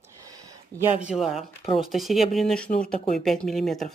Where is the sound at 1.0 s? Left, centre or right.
Centre.